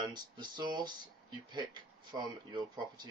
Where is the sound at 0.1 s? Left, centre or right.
Centre.